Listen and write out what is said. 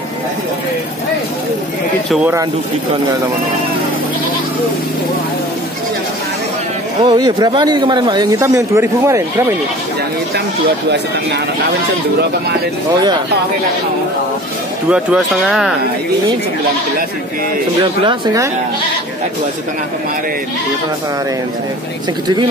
Iki Jawa Randu Bigon kan teman-teman. Oh iya, berapa ini kemarin, Pak? Yang hitam yang 2000 kemarin, berapa ini? Yang hitam 22,5, kawin Senduro kemarin. Oh iya. 22,5. Nah, ini 19 iki. 19 sing kae? Ya, 2,5 kemarin. 2,5 kemarin. Sing gede kuwi.